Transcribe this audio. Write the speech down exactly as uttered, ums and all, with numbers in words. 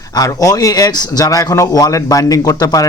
আর ও x যারা এখনো wallet binding করতে পারেন।